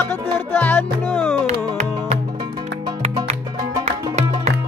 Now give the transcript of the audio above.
قدرت عنه.